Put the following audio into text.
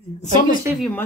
Are you gonna save your money?